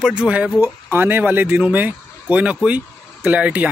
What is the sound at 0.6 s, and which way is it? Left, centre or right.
A man's voice, right.